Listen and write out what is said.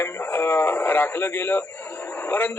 राखलं गेलं, परंतु.